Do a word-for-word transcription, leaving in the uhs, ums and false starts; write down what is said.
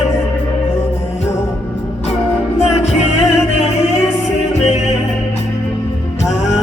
오나요? 나 그대 있음에.